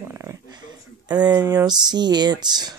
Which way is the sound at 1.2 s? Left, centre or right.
Centre.